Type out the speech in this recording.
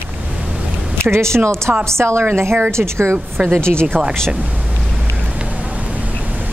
Traditional top seller in the Heritage Group for the Gigi collection.